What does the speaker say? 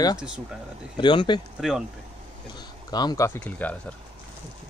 Suit आएगा देखिए। Rayon पे, रेयॉन पे काम काफ़ी खिल के आ रहा है सर।